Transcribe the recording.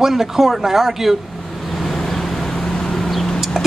Went into court and I argued.